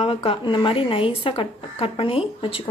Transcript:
பாவக்காய் இந்த மாதிரி நைஸாக கட் பண்ணி வச்சுக்கோங்க.